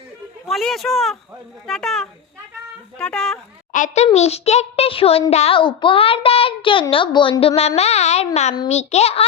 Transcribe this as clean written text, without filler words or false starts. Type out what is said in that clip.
পলি এসো, tata tata. এত মিষ্টি একটা সন্ধ্যা উপহার দেওয়ার জন্য বন্ধু মামা আর মাম্মিকে।